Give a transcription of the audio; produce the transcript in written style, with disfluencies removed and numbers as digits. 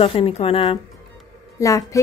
اضافه می‌کنم. لپه.